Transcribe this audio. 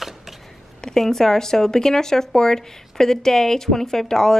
The things are, so beginner surfboard for the day, $25.